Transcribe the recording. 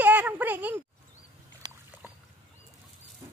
Arang breng.